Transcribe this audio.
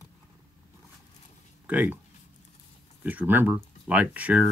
Okay, just remember, like, share,